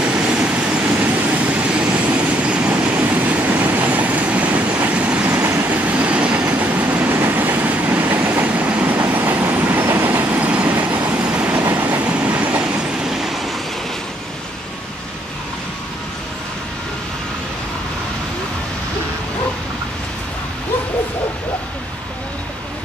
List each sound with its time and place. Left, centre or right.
0.0 s train: right
0.9 s vehicle: right
2.8 s train: right
5.3 s train: right
5.6 s train: right
6.4 s train: right
8.8 s train: right
10.9 s vehicle: right
11.1 s train: centre
11.8 s train: right
13.0 s train: centre